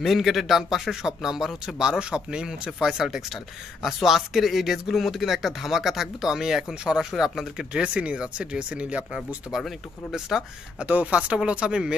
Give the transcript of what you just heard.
Main গেটের ডান পাশে, shop number হচ্ছে 12, শপ নেম হচ্ছে ফয়সাল টেক্সটাইল। সো আজকের এই ড্রেসগুলোর মধ্যে কিন্তু একটা ধামাকা থাকবে। তো আমি এখন সরাসরি আপনাদেরকে ড্রেসে নিয়ে যাচ্ছি, ড্রেসে নিলে আপনারা বুঝতে পারবেন। একটু খোলো ড্রেসটা। তো first of all হচ্ছে আমি